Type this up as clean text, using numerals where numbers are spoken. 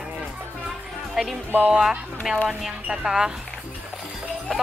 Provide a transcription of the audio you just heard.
Tadi bawa melon yang Tata.